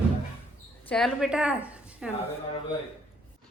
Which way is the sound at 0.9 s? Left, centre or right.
Centre.